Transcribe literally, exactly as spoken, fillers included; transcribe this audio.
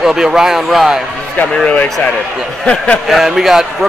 It'll be a rye on rye. You just got me really excited. Yeah. And we got Brooklyn.